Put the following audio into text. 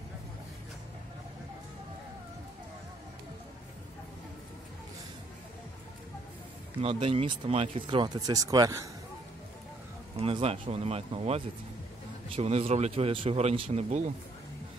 На день міста мають відкривати цей сквер. Ну, не знаю, що вони мають на увазі. Чи вони зроблять вигляд, що його раніше не було.